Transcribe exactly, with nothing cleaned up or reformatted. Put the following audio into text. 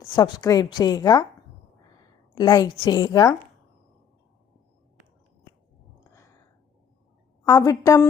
Subscribe ചെയ്യുക, like ചെയ്യുക. അവിട്ടം.